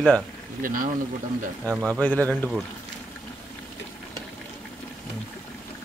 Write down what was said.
இல்லை, நான் ஒன்று போட்டோம்ல. ஆமாம், அப்போ இதில் ரெண்டு போடு.